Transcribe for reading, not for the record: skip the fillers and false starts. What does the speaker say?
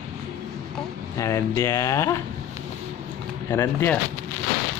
Aaradhya, Aaradhya.